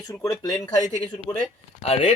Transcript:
শুরু করে প্লেন খাদি থেকে শুরু করে আর রেড।